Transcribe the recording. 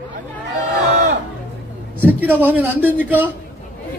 새끼라고 하면 안 됩니까?